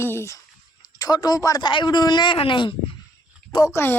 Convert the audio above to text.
છોટું ઉપાડતા આવડ્યું નહીં અને બહુ કંઈ.